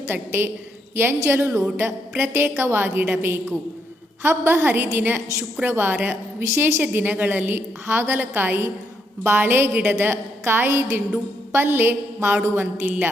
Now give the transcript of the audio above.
ತಟ್ಟೆ, ಎಂಜಲು ಲೋಟ ಪ್ರತ್ಯೇಕವಾಗಿಡಬೇಕು. ಹಬ್ಬ ಹರಿದಿನ, ಶುಕ್ರವಾರ, ವಿಶೇಷ ದಿನಗಳಲ್ಲಿ ಹಾಗಲಕಾಯಿ, ಬಾಳೆಗಿಡದ ಕಾಯಿ ದಿಂಡು ಪಲ್ಯ ಮಾಡುವಂತಿಲ್ಲ.